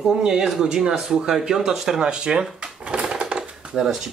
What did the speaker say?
U mnie jest godzina, słuchaj, 5:14. Zaraz ci